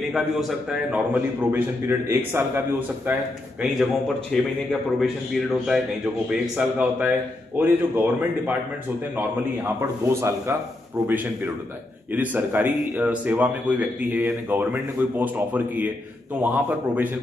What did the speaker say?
का भी हो सकता है, normally probation period 1 साल का भी हो सकता है। कई जगहों पर 6 महीने का प्रोबेशन पीरियड होता है, कई जगहों पर 1 साल का होता है। और ये जो गवर्नमेंट डिपार्टमेंट्स होते हैं नॉर्मली यहाँ पर 2 साल का प्रोबेशन पीरियड होता है। यदि सरकारी सेवा में कोई व्यक्ति है, यानी गवर्नमेंट ने कोई पोस्ट ऑफर की है, तो वहां पर प्रोबेशन।